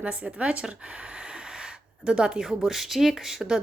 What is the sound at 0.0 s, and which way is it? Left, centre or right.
Speech, right.